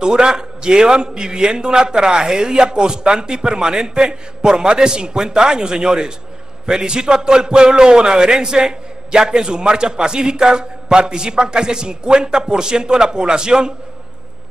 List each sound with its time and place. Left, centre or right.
0.0 s a man's voice: right